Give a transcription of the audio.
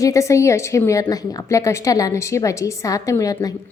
तसं यश हे मिळत नाही. आपल्या कष्टाला नशिबाची साथ मिळत नाही.